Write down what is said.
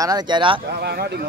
Nó đi chơi đó.